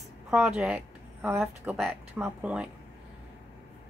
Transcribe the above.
Project, I'll have to go back to my point.